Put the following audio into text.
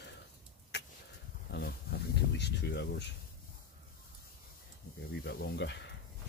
I know, I think at least 2 hours, maybe a wee bit longer.